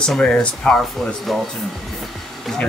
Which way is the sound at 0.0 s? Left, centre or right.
Centre.